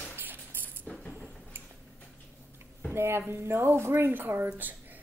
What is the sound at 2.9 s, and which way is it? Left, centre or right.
Speech, right.